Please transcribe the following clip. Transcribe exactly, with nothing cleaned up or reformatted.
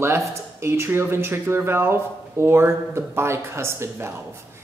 Left atrioventricular valve or the bicuspid valve.